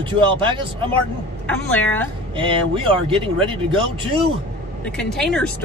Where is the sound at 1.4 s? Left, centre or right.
Centre.